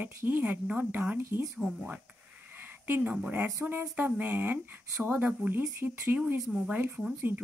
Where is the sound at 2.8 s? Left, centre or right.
Right.